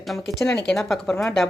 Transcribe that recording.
நம்ம கிச்சனில் இன்றைக்கி என்ன பார்க்க போகிறோம்னா,